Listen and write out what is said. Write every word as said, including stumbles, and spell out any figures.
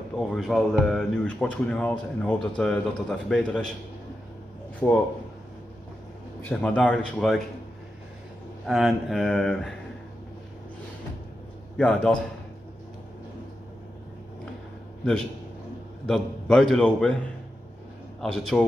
Overigens wel uh, nieuwe sportschoenen gehaald en hoop dat, uh, dat dat even beter is voor zeg maar dagelijks gebruik. En uh, ja, dat. Dus dat buitenlopen, als het zo